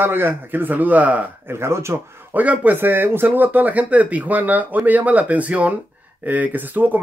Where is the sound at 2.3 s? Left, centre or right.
Right.